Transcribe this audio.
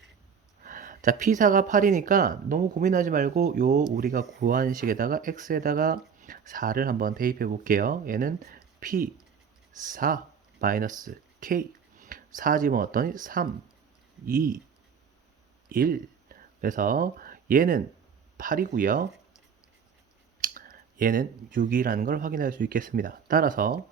자, P4가 8이니까 너무 고민하지 말고 요 우리가 구한 식에다가 x에다가 4를 한번 대입해 볼게요. 얘는 P4 마이너스 K 4 집어넣었더니 3, 2, 1. 그래서 얘는 8이고요. 얘는 6이라는 걸 확인할 수 있겠습니다. 따라서